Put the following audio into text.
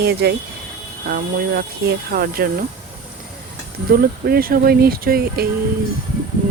যাই মুড়ি মাখিয়ে খাওয়ার জন্য। দৌলতপুরে সবাই নিশ্চয়ই এই।